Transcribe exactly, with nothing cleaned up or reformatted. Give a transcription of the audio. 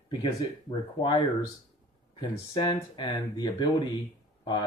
because it requires consent and the ability uh,